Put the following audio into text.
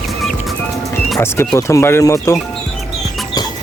আজকে প্রথমবারের মতো।